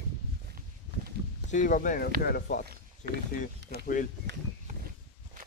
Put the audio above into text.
Sì, va bene, ok, l'ho fatto. Sì, tranquillo.